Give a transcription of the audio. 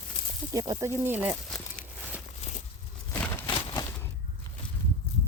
มาเก็บเอาแต่อยู่นี่แหละ